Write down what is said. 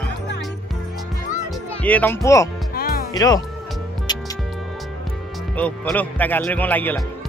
ଇଏ ତମ ପୁଅ ହିରୋ? ଓ ଭଲ, ତା ଗାଲରେ କ'ଣ ଲାଗିଗଲା।